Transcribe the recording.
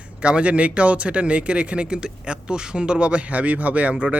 কামিজের নেকটা হচ্ছে এটা, নেকের এখানে কিন্তু এত সুন্দরভাবে হ্যাভিভাবে এমব্রয়ডারি।